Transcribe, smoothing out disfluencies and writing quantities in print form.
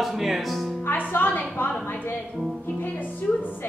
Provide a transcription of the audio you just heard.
Years. I saw Nick Bottom, I did. He paid a soothsayer.